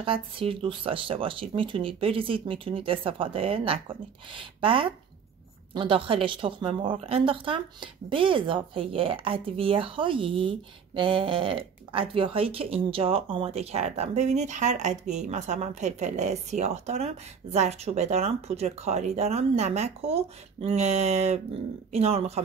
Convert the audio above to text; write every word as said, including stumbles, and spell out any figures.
سیر دوست داشته باشید، می‌تونید بریزید، می‌تونید استفاده نکنید. بعد داخلش تخم مرغ انداختم به اضافه ادویه هایی ادویه هایی که اینجا آماده کردم. ببینید هر ادویه، مثلا من فلفل سیاه دارم، زردچوبه دارم، پودر کاری دارم، نمک و اینا رو می‌خوام.